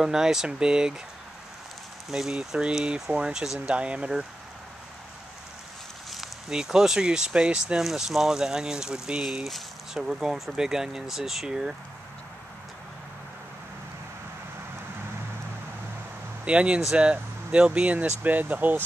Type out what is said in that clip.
Nice and big, maybe 3-4 inches in diameter. The closer you space them, the smaller the onions would be. So we're going for big onions this year. The onions that they'll be in this bed the whole